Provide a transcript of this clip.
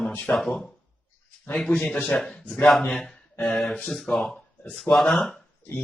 Mam światło. No i później to się zgrabnie wszystko składa.